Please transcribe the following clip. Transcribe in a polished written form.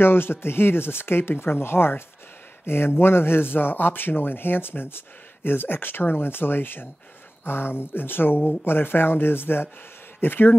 Shows that the heat is escaping from the hearth, and one of his optional enhancements is external insulation. And so what I found is that if you're